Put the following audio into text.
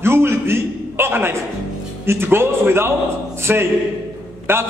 You will be organized. It goes without saying. That's